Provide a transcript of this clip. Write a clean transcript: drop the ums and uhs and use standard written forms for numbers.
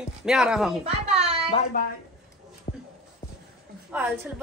मैं आ रहा हूँ। Bye bye. Bye bye. Oil छल।